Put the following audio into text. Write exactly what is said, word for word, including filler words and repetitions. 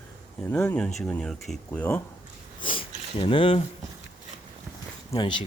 얘는 연식은 이렇게 있고요. 얘는 연식.